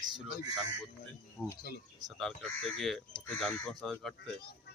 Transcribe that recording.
এসেছিল চান করতে, সাঁতার কাটতে গিয়ে, ও তো জানতো না সাঁতার কাটতে।